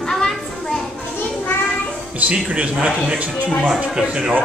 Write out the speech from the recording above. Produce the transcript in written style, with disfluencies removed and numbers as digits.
I want some bread. I did mine. The secret is not to mix it too much, because then it all